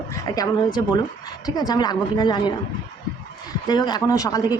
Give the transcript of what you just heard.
আর কেমন হয়েছে বলো, ঠিক আছে? আমি রাখবো কিনা জানি না। যাই হোক, এখনও সকাল থেকে।